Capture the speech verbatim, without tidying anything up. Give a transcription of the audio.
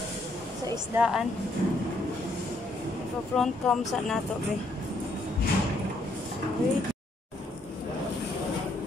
Sa isdaan. Ipa-front cam sa nato be. Wait.